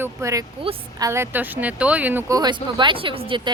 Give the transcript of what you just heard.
Перекус, але то ж не то, він у когось побачив з дітей.